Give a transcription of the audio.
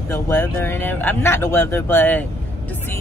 The weather and everything. I'm not the weather, but to see